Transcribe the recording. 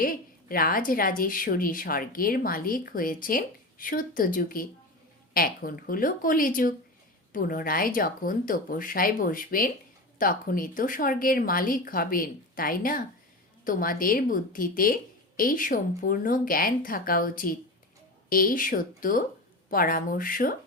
রাজরাজেশ্বরী স্বর্গের মালিক হয়েছেন সত্যযুগে। এখন হলো কলিযুগ। পুনরায় যখন তপস্যায় বসবেন তখনই তো স্বর্গের মালিক হবেন, তাই না? তোমাদের বুদ্ধিতে এই সম্পূর্ণ জ্ঞান থাকা উচিত। এই সত্য পরামর্শ।